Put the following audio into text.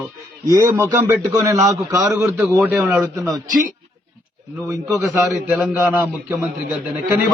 ఏ ముఖం పెట్టుకొని నాకు కారు గుర్తుకు ఓటేమని అడుగుతున్నావు? ఛీ! నువ్వు ఇంకొకసారి తెలంగాణ ముఖ్యమంత్రి గద్దెనెక్కని.